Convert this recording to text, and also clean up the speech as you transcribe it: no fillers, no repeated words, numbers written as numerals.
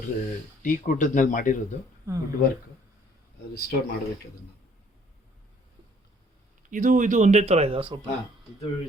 Teak ವುಡ್ನಲ್ಲಿ ಮಾಡಿರೋದು, wood work. Restore ಮಾಡಬೇಕು ಅದನ್ನು. ಇದು ಒಂದೇ ಥರ ಇದೆ ಸ್ವಲ್ಪ. ಹಾಂ, ಇದು.